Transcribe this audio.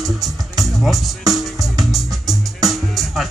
Whoops.